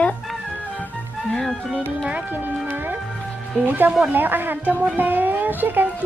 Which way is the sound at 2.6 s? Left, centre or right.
Right.